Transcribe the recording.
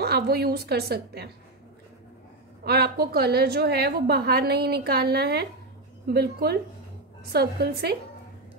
आप वो यूज़ कर सकते हैं। और आपको कलर जो है वो बाहर नहीं निकालना है, बिल्कुल सर्कल से।